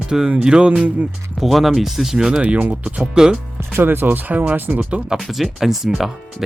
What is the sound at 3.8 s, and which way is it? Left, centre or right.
Speech, right.